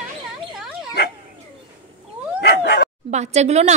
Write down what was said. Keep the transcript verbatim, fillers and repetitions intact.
বাচ্চাগুলো না।